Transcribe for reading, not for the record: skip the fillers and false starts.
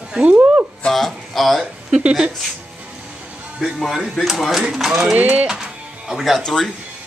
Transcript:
Woo! 5. All right. Next. Big money, big money. Money. Yeah. We got 3.